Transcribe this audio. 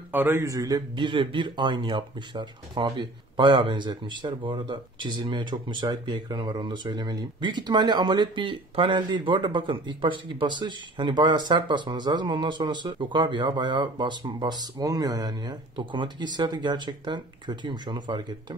Arayüzüyle birebir aynı yapmışlar. Abi bayağı benzetmişler. Bu arada çizilmeye çok müsait bir ekranı var, onu da söylemeliyim. Büyük ihtimalle AMOLED bir panel değil. Bu arada bakın ilk baştaki basış hani bayağı sert basmanız lazım. Ondan sonrası yok abi ya, bayağı bas olmuyor yani ya. Dokunmatik hissiyatı gerçekten kötüymüş, onu fark ettim.